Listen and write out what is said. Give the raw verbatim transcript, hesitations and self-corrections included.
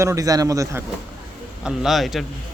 ডিজাইনের মধ্যে থাকবে। আল্লাহ, এটা।